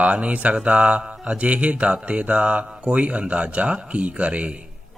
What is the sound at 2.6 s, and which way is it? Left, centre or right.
A man's voice, right.